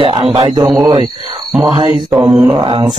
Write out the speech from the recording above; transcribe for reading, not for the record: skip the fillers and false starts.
Ang bai tongwi mohai tongmungno ang.